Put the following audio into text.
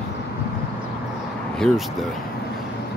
Here's the